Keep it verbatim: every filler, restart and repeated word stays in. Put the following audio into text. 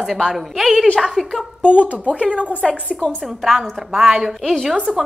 Fazer barulho. E aí ele já fica puto, porque ele não consegue se concentrar no trabalho. E justo quando